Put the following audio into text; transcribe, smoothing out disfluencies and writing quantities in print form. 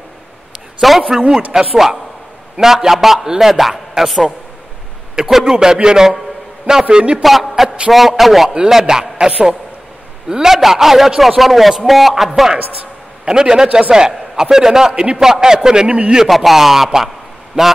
Sɛ wofiri wood ɛso a, na yaba leather ɛso. Ɛkɔduru baabi no, na afei nipa ɛtwerɛ ɛwɔ leather ɛso. Leather a yɛtwerɛ so no was more advanced. Ɛno deɛ, na kyerɛ sɛ afei deɛ na nipa ɛrekɔ n'anim yie papaapa. Na.